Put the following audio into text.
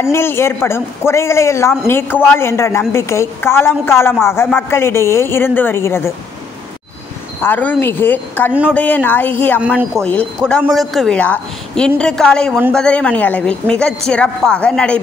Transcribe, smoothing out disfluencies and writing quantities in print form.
கண்ணில் ஏற்படும் குறைகளையெல்லாம் நீக்குவாள் என்ற நம்பிக்கை காலம் காலமாக மக்களிடையே இருந்து வருகிறது. அருள்மிகு கண்ணுடைய நாயகி அம்மன் கோயில் குடமுழுக்கு விழா இன்று காலை 9:30 மணி அளவில் மிகச் சிறப்பாக நடைபெற்றது.